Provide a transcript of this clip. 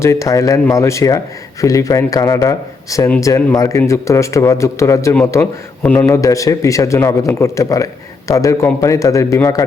Thailand, Malaysia, Philippine, Canada, Shenzhen, মার্কিন যুক্তরাষ্ট্র বা যুক্তরাজ্যের মতো অন্যান্য দেশে ভিসার জন্য আবেদন করতে পারে। তাদের কোম্পানি তাদের বীমা।